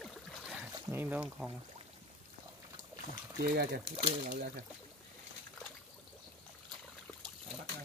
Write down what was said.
Nhảy đó con. Chia ra kìa, chia ra kìa.